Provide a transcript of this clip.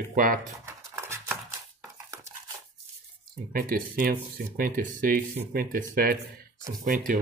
4, 55, 56, 57, 58.